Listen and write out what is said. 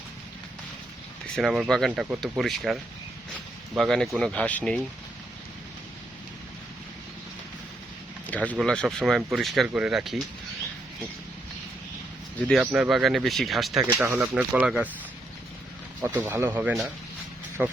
দেখছেন আমার বাগানটা কত পরিষ্কার, বাগানে কোনো ঘাস নেই। ঘাসগুলা সবসময় আমি পরিষ্কার করে রাখি। যদি আপনার বাগানে বেশি ঘাস থাকে তাহলে আপনার কলা গাছ অত ভালো হবে না। সব।